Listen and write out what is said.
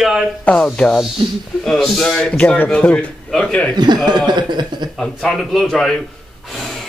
Oh God. Oh, sorry. Sorry, Again with poop. Mildred. Okay. I'm time to blow dry you.